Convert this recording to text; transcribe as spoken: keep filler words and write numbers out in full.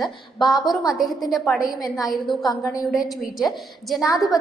ബാബറും അദ്ദേഹത്തിന്റെ പടയും എന്നായിരുന്നു കങ്കണയുടെ ട്വീറ്റ്. ജനാധിപത്യ.